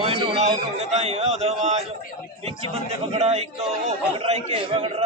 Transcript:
Point होना out होंगे ताई ओह्दे बाद इक ही बंदे पकड़ा, इक ओह् पकड़ रहा, इक एह् पकड़ रहा।